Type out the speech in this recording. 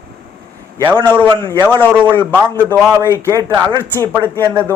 எவனொருவன் எவளொருவள் பாங்கு துவாவை கேட்டு அலட்சியப்படுத்தி அந்த